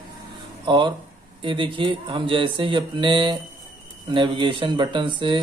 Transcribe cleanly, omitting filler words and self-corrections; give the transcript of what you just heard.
और ये देखिए, हम जैसे ही अपने नेविगेशन बटन से